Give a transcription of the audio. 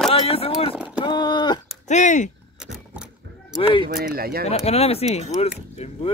¡Ay, ese Burs! ¡No! ¡Sí! Güey. Hay que poner la llave. Que no, sí. Burs, en Burs.